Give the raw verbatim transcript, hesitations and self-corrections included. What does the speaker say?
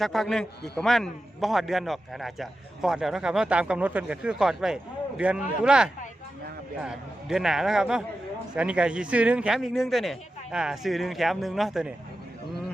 สักพักหนึงอีกประมาณบ่ฮอดเดือนดอกอ่าน่าจะคลอดแล้วนะครับเนาะตามกำหนดเพิ่นก็คือคลอดไว้เดือนตุลา อ่าเดือนหน้านะครับเนาะอันนี้ก็สิซื้อหนึ่งแถมอีกหนึ่งตัวนี้อ่าซื้อหนึ่งแถมหนึ่งเนาะตัวนี้อืม